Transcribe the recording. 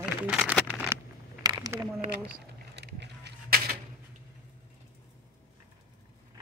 Like these. Get him one of those.